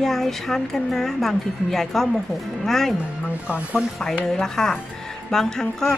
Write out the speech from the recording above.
ยายฉันกันนะ บางทีคุณยายก็โมโหง่ายเหมือนมังกรพ่นไฟเลยล่ะค่ะ บางครั้งก็